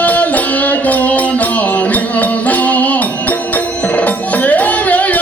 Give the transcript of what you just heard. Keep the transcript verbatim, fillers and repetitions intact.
ಸೇವೆಯ.